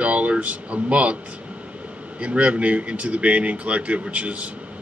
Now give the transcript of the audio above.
a month in revenue into the Banyan Collective, which is